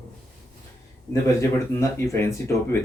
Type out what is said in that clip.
ഇന്ന് പരിചയപ്പെടുത്തുന്ന ഈ ഫാൻസി ടോപ്പ്.